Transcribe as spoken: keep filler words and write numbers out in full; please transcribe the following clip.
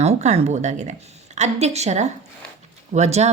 ನಾವು ಕಾಣ್ಬೋದಾಗಿದೆ. ಅಧ್ಯಕ್ಷರ ವಜಾ.